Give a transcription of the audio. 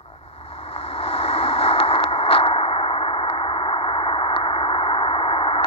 (no speech)